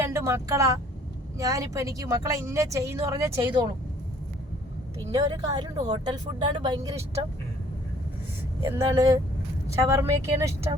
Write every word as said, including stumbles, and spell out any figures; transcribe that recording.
രണ്ട് മക്കളാ. ഞാനിപ്പോൾ എനിക്ക് മക്കളെ ഇന്ന ചെയ്യുന്നു പറഞ്ഞാൽ ചെയ്തോളും. പിന്നെ ഒരു കാര്യമുണ്ട്, ഹോട്ടൽ ഫുഡാണ് ഭയങ്കര ഇഷ്ടം. എന്താണ്, ഷവർമയൊക്കെയാണ് ഇഷ്ടം.